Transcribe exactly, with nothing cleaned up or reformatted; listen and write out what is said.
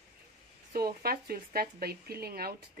So first we'll start by peeling out.